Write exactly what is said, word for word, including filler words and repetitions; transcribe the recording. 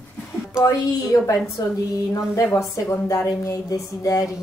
Poi io penso di non devo assecondare i miei desideri.